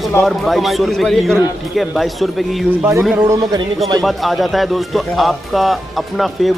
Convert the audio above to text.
इस बार 2200 रुपये की यूनिट, ठीक है, 2200 रुपये की यूनिट करोड़ों में करेंगे। उसके बाद आ जाता है दोस्तों आपका अपना।